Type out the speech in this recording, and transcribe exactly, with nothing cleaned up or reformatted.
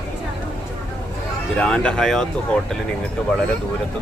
Grand Hayat hotel നിങ്ങൾക്ക് വളരെ ദൂരത്ത്.